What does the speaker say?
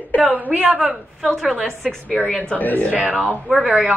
No, we have a filterless experience on this channel. We're very